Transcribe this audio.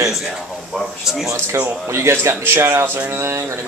Well, that's cool. Well, you guys got any shout outs or anything? Or any